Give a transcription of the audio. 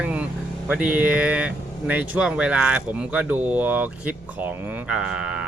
พอดี ในช่วงเวลาผมก็ดูคลิปของ